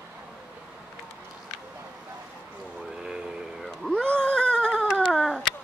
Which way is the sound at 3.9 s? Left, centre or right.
Centre.